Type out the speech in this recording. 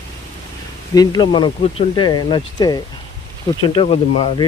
దీంట్లో మనం కూర్చుంటే నచ్చితే కూర్చుంటే కొద్ది.